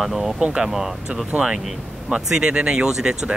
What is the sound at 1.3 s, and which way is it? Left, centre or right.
Speech, right.